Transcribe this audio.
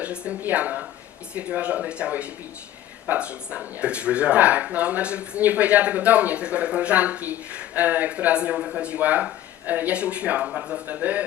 Że jestem pijana i stwierdziła, że odechciało jej się pić, patrząc na mnie. Tak ci powiedziała? Tak, no znaczy nie powiedziała tego do mnie, tylko do koleżanki, która z nią wychodziła. Ja się uśmiałam bardzo wtedy.